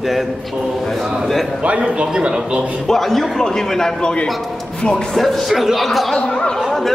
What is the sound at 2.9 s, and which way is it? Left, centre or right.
A man's voice, centre.